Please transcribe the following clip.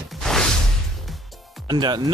And